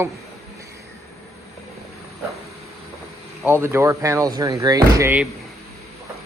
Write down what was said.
All the door panels are in great shape.